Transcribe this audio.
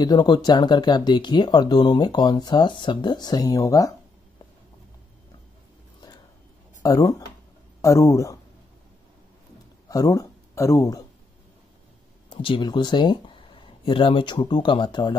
ये दोनों का उच्चारण करके आप देखिए और दोनों में कौन सा शब्द सही होगा। अरुण अरुण, अरुण अरुण, जी बिल्कुल सही। ये र में छोटू का मात्रा वाला।